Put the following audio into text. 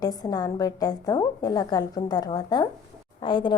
నానబెట్టేస్తాం. ఇలా కలిపిన తర్వాత 5